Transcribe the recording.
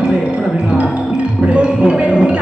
เบรกประเวลาเบรก มึงนี่ไม่รู้